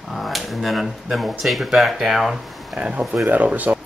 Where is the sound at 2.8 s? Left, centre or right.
Right.